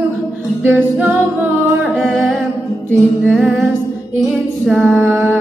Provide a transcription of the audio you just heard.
There's no more emptiness inside.